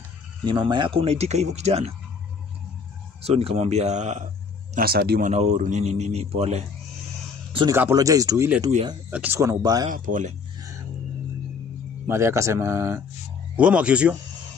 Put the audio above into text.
Ni mama yako unaitika hivyo kijana? So nikamwambia, "Asa ndiuma na ũru, nini nini, pole." So nika apologize tu ile tu ya akisikuwa na ubaya, pole. Madhe akasema, "Huo mwaki ucio."